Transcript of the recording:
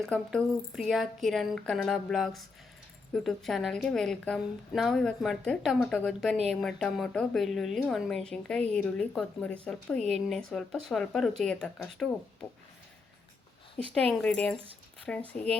Welcome to Priya Kiran Kannada blogs YouTube ಚಾನಲ್ಗೆ welcome. ನಾವು ಇವತ್ತು ಮಾಡ್ತೇವೆ ಟೊಮೊಟೊ ಗೊಜ್ಜು. ಬನ್ನಿ ಹೇಗೆ ಮಾಡಿ. ಟೊಮೊಟೊ, ಬೆಳ್ಳುಳ್ಳಿ, ಒಣಮೆಣ್ಸಿನ್ಕಾಯಿ, ಈರುಳ್ಳಿ, ಕೊತ್ತಂಬರಿ ಸ್ವಲ್ಪ, ಎಣ್ಣೆ ಸ್ವಲ್ಪ, ಸ್ವಲ್ಪ ರುಚಿಗೆ ತಕ್ಕಷ್ಟು ಉಪ್ಪು. ಇಷ್ಟೇ ಇಂಗ್ರೀಡಿಯೆಂಟ್ಸ್ ಫ್ರೆಂಡ್ಸ್. ಈಗ.